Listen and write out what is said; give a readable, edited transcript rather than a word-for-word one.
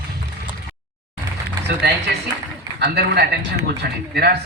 So దయచేసి అందరూ కూడా అటెన్షన్ కూర్చోండి. There are.